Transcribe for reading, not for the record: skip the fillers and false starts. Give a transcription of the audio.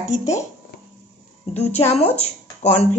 বাটিতে 2 চামচ কর্নফ্লাওয়ার।